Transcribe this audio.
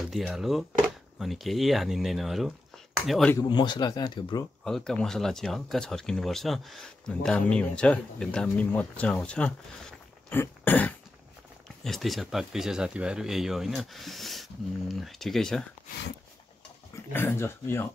हर्दी हालो अनि केही हालिँदैन अरू। ए अलिक मसला कहाँ थियो ब्रो? हल्का मसला चाहिँ हल्का छर्किनुपर्छ, दामी हुन्छ, यो दामी मजा आउँछ। यस्तै छ, पाक्दैछ साथीभाइहरू, यही हो होइन, ठिकै छ। यो।